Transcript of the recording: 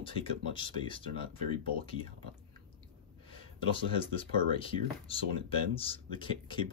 Take up much space, they're not very bulky. It also has this part right here, so when it bends, the cable